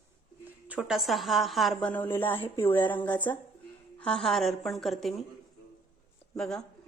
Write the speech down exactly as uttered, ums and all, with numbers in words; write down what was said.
छोटासा हा हार बनवलेला आहे पिवळ्या रंगाचा, हा हार अर्पण करते मी. बघा.